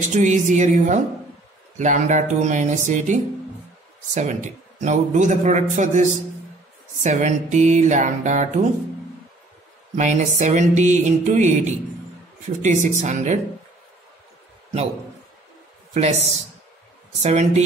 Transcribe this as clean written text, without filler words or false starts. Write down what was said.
X2 is here you have lambda 2 minus 80, 70. Now do the product for this, 70 lambda 2 minus 70 into 80, 5600. Now plus 70.